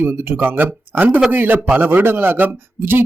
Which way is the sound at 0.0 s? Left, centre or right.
Right.